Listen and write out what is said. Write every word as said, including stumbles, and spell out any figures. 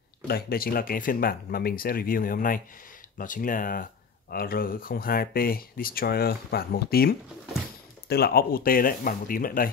Đây, đây chính là cái phiên bản mà mình sẽ review ngày hôm nay. Đó chính là R không hai P Destroyer bản màu tím, tức là off u tê đấy, bản màu tím đấy. Đây.